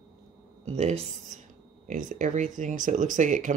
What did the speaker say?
This is everything. So it looks like it comes